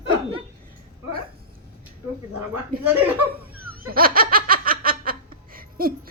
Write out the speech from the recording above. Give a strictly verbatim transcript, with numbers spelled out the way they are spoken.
होय? टोपी जरा वाटली झाली.